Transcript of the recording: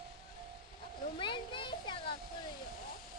路面電車が来るよ。